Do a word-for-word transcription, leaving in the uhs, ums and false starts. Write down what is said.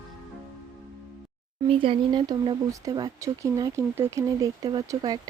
আমি জানি না তোমরা বুঝতে পারছো কি না, কিন্তু এখানে দেখতে পাচ্ছ কয়েকটা।